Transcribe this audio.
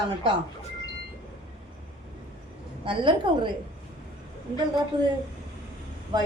കേട്ടോ. നല്ലൊരു കളറ്. എന്താ കളറ്?